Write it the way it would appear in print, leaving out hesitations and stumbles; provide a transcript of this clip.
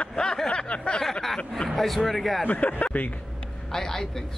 I swear to God. Speak. I think.